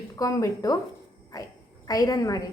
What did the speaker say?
ಇಟ್ಕೊಂಡ್ಬಿಟ್ಟು iron ಮಾಡಿ.